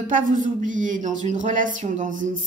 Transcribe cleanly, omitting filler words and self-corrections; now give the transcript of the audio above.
Ne pas vous oublier dans une relation, dans une